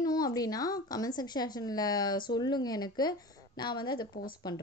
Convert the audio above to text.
அப்படின்னா கமெண்ட் செக்ஷனில் சொல்லுங்கள் எனக்கு, நான் வந்து அதை போஸ்ட் பண்ணுறேன்.